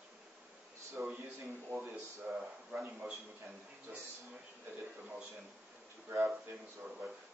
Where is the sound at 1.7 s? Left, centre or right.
Right.